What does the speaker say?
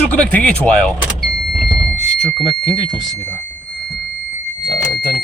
수출 금액 되게 좋아요. 수출 금액 굉장히 좋습니다. 자, 일단.